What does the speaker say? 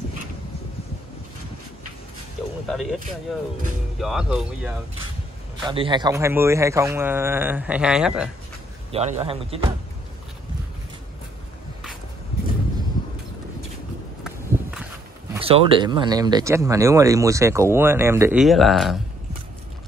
Chủ người ta đi ít chứ vỏ thường bây giờ người ta đi 2020, 2022 hết rồi. Vỏ này vỏ 2019 đó. Một số điểm mà anh em để chết mà nếu mà đi mua xe cũ anh em để ý là.